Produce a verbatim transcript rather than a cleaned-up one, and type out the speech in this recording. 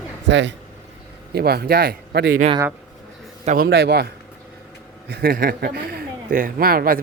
ใส่ นี่บ่ยายหวัดดีแม่ครับ แต่ผมได้บ่ จะมาจังได เดี๋ยวมาว่า